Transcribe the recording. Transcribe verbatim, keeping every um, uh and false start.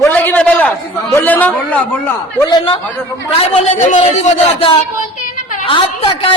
बोलले की नाही? बघा, बोलले ना? बोलला, बोलला. बोलले ना? काय बोलले ते मराठी बद्दल आता? बोलते ना. आता काय?